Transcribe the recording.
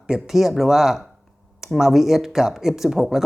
เปรียบเทียบหรือว่า มา vs กับ F16 แล้วก็